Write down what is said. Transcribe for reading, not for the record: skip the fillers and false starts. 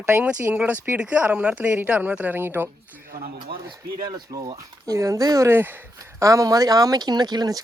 Time வச்சு எங்களோட ஸ்பீடுக்கு அரை மணி நேரத்தில் ஏறிட்டு அரை மணி நேரத்தில் இறங்கிட்டோம். இப்போ நம்ம போகிறது ஸ்பீடாக இல்லை ஸ்லோவா? இது வந்து ஒரு ஆமை மாதிரி, ஆமைக்கு இன்னும் கீழே.